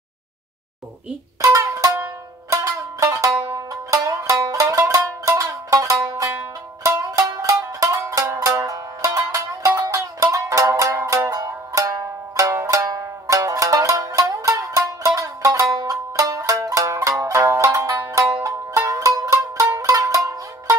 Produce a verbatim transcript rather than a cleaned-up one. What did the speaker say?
이.